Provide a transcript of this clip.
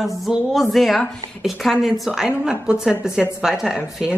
So sehr. Ich kann den zu 100% bis jetzt weiterempfehlen.